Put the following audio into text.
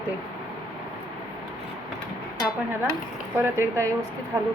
आपण ह्याला परत एकदा व्यवस्थित हलवून.